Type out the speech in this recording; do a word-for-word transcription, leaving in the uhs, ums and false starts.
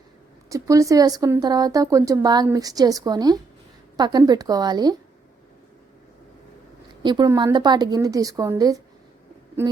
పులుసు వేసుకున్న తర్వాత కొంచెం బాగా మిక్స్ చేసుకొని పక్కన పెట్టుకోవాలి. ఇప్పుడు మందపాటి గిన్నె తీసుకోండి.